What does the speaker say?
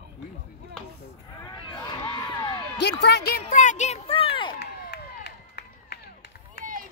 Get in front, get in front, get in front!